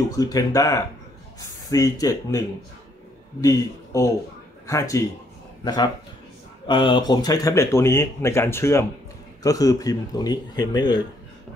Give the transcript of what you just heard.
คือ Tenda C71 DO 5G นะครับ ผมใช้แท็บเล็ตตัวนี้ในการเชื่อมก็คือพิมพ์ตรงนี้เห็นไหมเอ่ย